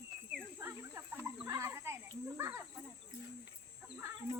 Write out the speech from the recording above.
माझं काय नाही.